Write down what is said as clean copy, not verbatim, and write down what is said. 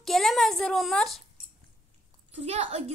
Gelemezler onlar. Turgay.